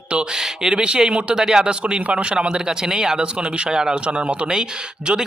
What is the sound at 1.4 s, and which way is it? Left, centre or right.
A man's voice, centre.